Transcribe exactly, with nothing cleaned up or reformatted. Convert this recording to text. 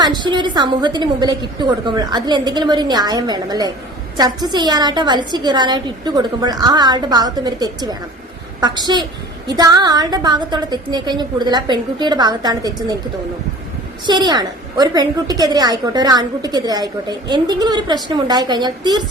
മനുഷ്യനെ ഒരു സമൂഹത്തിന് മുമ്പിലേക്ക് ഇട്ടുകൊടുക്കുമ്പോൾ അതിലെന്തെങ്കിലും ഒരു ന്യായം വേണം, അല്ലേ? ചർച്ച ചെയ്യാനായിട്ട് വലിച്ചു കീറാനായിട്ട് ഇട്ടുകൊടുക്കുമ്പോൾ ആ ആളുടെ ഭാഗത്തും ഒരു തെറ്റ് വേണം. പക്ഷേ ഇത് ആ ആളുടെ ഭാഗത്തുള്ള തെറ്റിനെക്കഴിഞ്ഞ് കൂടുതൽ ആ പെൺകുട്ടിയുടെ ഭാഗത്താണ് തെറ്റെന്ന് എനിക്ക് തോന്നുന്നു. ശരിയാണ്, ഒരു പെൺകുട്ടിക്കെതിരെ ആയിക്കോട്ടെ, ഒരു ആൺകുട്ടിക്കെതിരെ ആയിക്കോട്ടെ, എന്തെങ്കിലും ഒരു പ്രശ്നം ഉണ്ടായി കഴിഞ്ഞാൽ തീർച്ചയായും.